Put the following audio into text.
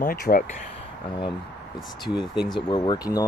My truck. It's two of the things that we're working on.